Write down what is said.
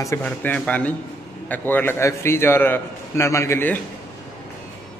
से भरते हैं पानी, एक्वागार्ड लगाए फ्रिज और नॉर्मल के लिए।